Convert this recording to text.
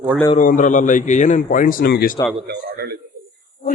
ಒಳ್ಳೆಯವರು ಅಂದ್ರಲ್ಲ, ಲೈಕ್ ಏನೇನ್ ಪಾಯಿಂಟ್ಸ್ ನಿಮ್ಗೆ ಇಷ್ಟ ಆಗುತ್ತೆ ಅವ್ರ ಆಡಳಿತದಲ್ಲಿ?